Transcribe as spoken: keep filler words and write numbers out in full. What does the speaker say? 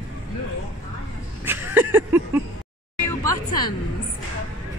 Buttons.